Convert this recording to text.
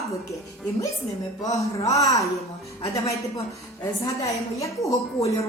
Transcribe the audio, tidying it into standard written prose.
Яблуки, і ми з ними пограємо. А давайте згадаємо, якого кольору.